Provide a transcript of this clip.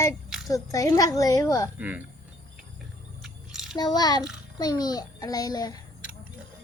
สดใสมากเลยว่ะ แล้วว่าไม่มีอะไรเลย